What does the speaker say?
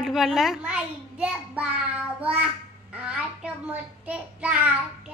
பாடல. அம்மா இது பாபா ஆட்டு முட்டு.